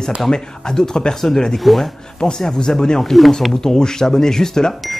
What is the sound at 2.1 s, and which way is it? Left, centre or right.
Speech, centre.